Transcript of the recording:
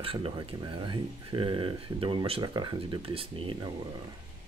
خلوها كما راهي. في الدول المشرقة راح نزيدو plus 2 أو.